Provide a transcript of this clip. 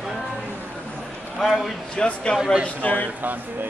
Alright, we just got registered.